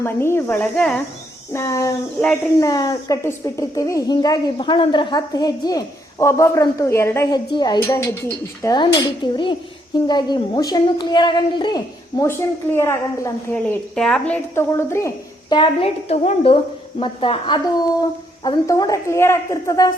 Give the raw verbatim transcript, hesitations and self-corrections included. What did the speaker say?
ಮನೆ ಒಳಗೆ ಲ್ಯಾಟ್ರಿನ್ ಕಟ್ಟಿಸ್ಬಿಟ್ಟಿರ್ತೀವಿ. ಹೀಗಾಗಿ ಭಾಳ ಅಂದ್ರೆ ಹತ್ತು ಹೆಜ್ಜೆ, ಒಬ್ಬೊಬ್ರಂತೂ ಎರಡು ಹೆಜ್ಜೆ, ಐದು ಹೆಜ್ಜೆ ಇಷ್ಟ ನಡಿತೀವಿ ರೀ. ಹೀಗಾಗಿ ಮೋಷನ್ನು ಕ್ಲಿಯರ್ ಆಗಂಗಿಲ್ಲ ರೀ. ಮೋಷನ್ ಕ್ಲಿಯರ್ ಆಗಂಗಿಲ್ಲ ಅಂಥೇಳಿ ಟ್ಯಾಬ್ಲೆಟ್ ತೊಗೊಳುದ್ರಿ. ಟ್ಯಾಬ್ಲೆಟ್ ತೊಗೊಂಡು ಮತ್ತು ಅದು ಅದನ್ನು ತೊಗೊಂಡ್ರೆ ಕ್ಲಿಯರ್ ಆಗ್ತಿರ್ತದ.